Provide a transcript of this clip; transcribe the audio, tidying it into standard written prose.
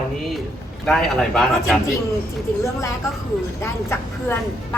นี่ได้อะไรบ้าง ก็ กับการที่ จริงๆจริง ๆ เรื่องแรกก็คือได้รู้จักเพื่อน